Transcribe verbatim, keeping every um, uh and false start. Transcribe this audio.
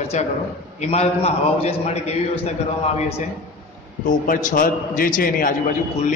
ચર્ચા કરો. ઇમારતમાં હવા ઉજાસ માટે કેવી વ્યવસ્થા કરવામાં આવી હશે? તો ઉપર છત જે છે એની આજુબાજુ ખુલ્લી.